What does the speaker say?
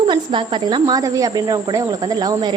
2 months back பார்த்தீங்கன்னா மாதவி அப்படின்றவங்க கூட உங்களுக்கு வந்து லவ் மேரேஜ்.